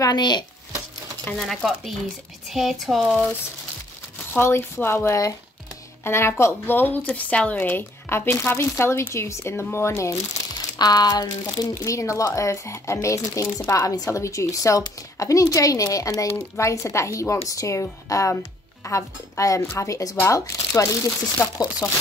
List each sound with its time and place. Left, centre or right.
0.1 s speech: left
1.4 s speech: centre
4.3 s speech: left
10.8 s speech: left
11.8 s speech: left